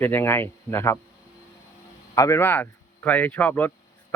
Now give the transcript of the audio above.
เป็นยังไงนะครับ เอาเป็นว่าใครชอบรถ